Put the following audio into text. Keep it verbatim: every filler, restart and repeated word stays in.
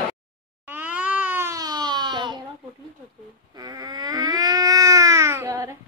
क्या कह रहा? पोटली करते क्या आ रहा है?